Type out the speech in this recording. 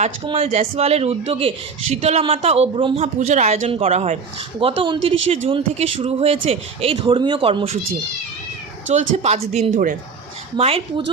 রাজকুমার জয়সওয়ালের উদ্যোগে শীতলা মাতা ও ব্রহ্মা পুজোর আয়োজন করা হয়। গত 29শে জুন থেকে শুরু হয়েছে এই ধর্মীয় কর্মসূচি, চলছে 5 দিন ধরে। মায়ের পুজো।